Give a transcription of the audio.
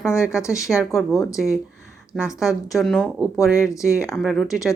আপনাদের কাছে শেয়ার করব যে নাস্তার জন্য উপরের যে আমরা রুটিটা।